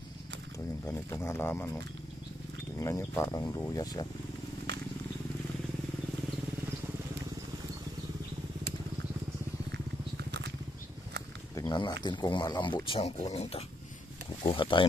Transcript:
Ito yung ganitong halaman, no? Tingnan nyo, parang luya siya. Tingnan natin kung malambot siyang kunin ta. Kukuha tayo.